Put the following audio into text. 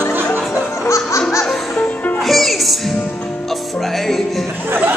He's afraid.